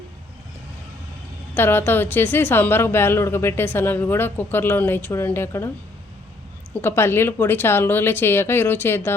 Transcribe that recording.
తర్వాత వచ్చేసి సాంబార్ బ్యాళ్ళు ఉడకబెట్టేసాను, అవి కూడా కుక్కర్లో ఉన్నాయి చూడండి అక్కడ. ఇంకా పల్లీల పొడి చాలా రోజులే చేయక ఈరోజు చేద్దాం.